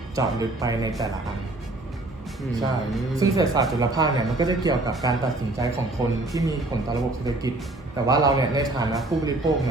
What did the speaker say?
เจาะลึกไปในแต่ละอัน ใช่ ซึ่งเศรษฐศาสตร์จุลภาคเนี่ยมันก็จะเกี่ยวกับการตัดสินใจของคนที่มีผลต่อระบบเศรษฐกิจ แต่ว่าเราเนี่ยในฐานะผู้บริโภคเนี่ย